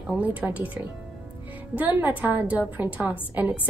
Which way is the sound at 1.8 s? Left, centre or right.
Right.